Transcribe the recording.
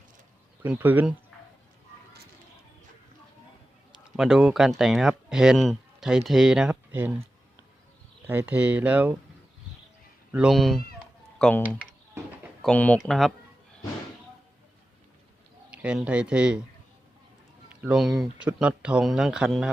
พื้นๆ มาดูการแต่งนะครับเฮนไทเทนะครับเฮน ไทเทแล้ว ลง กล่องหมกนะครับ เฮนไทเท ลงชุดน็อตทองทั้งคันนะครับ